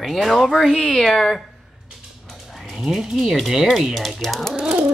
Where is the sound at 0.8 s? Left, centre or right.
Centre.